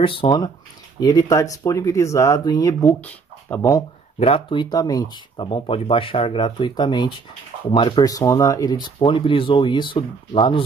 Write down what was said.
Persona, e ele está disponibilizado em e-book, tá bom? Gratuitamente, tá bom? Pode baixar gratuitamente. O Mario Persona, ele disponibilizou isso lá nos